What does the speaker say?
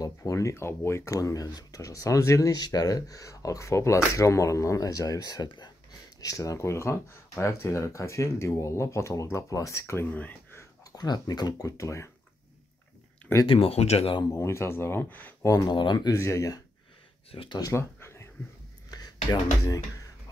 Полный обои qilingan, yurtdoshlar. Санузел ni ishlari akfa plastik ramlaridan ajoyib sifatli ishlardan qo'yilgan. Oyoq teglari kafel, devorlar, потолок lar plastik qilingan. Аккуратный qilib qo'yibdilar. Ve дымоход joylar ham bor, unitazlar ham, vannalar ham o'ziga. Yurtdoshlar. Yonimizning.